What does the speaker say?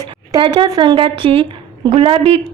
त्याच्याच रंगाची गुलाबी.